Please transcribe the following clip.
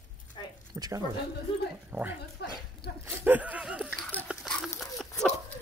All right. What you got over there? This way. This way.